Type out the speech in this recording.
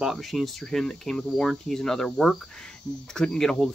Bought machines through him that came with warranties and other work. Couldn't get a hold of